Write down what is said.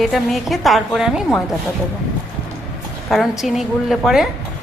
এটা মেখে তারপরে আমি ময়দাটা দেবো, কারণ চিনি গুললে পরে।